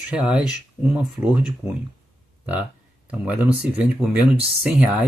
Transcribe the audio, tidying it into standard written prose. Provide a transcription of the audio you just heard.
Reais uma flor de cunho, tá? Então a moeda não se vende por menos de R$ 100.